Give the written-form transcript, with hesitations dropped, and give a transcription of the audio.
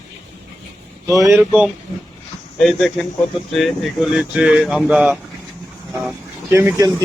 তো এরকম এই দেখেন কত ট্রে, এগুলি ট্রে আমরা কেমিক্যাল।